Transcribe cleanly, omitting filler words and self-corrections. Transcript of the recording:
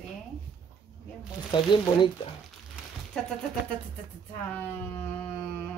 Bien Está bien bonita. Ta, ta, ta, ta, ta, ta, ta, ta.